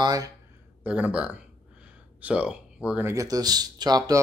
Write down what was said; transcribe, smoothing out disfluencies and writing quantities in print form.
They're going to burn. So we're going to get this chopped up.